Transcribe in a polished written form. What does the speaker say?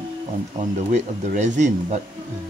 On the weight of the resin, but